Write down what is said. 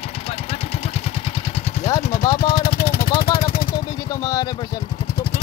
Yan, mababa na po ang tubig dito mga rivers yan.